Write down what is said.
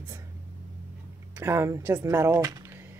Just metal.